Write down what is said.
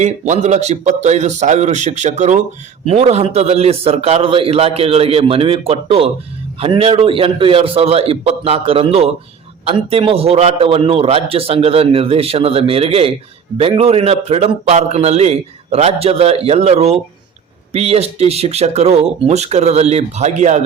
1,25,000 ಶಿಕ್ಷಕರು ಮೂರು ಹಂತದಲ್ಲಿ ಸರ್ಕಾರದ ಇಲಾಖೆಗಳಿಗೆ ಮನವಿ ಕೊಟ್ಟು 12/8/2024ರಂದು ಅಂತಿಮ ಹೋರಾಟವನ್ನು ರಾಜ್ಯ ಸಂಘದ ನಿರ್ದೇಶನದ ಮೇರೆಗೆ ಬೆಂಗಳೂರಿನ ಫ್ರೀಡಂ ಪಾರ್ಕ್ನಲ್ಲಿ ರಾಜ್ಯದ ಎಲ್ಲರೂ ಪಿಎಸ್ಟಿ ಶಿಕ್ಷಕರು ಮುಷ್ಕರದಲ್ಲಿ ಭಾಗಿಯಾಗ.